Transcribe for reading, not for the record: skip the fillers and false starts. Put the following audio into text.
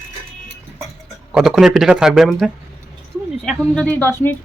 কতক্ষণ এই পিঠেটা থাকবে এর মধ্যে? এখন যদি 10 মিনিট।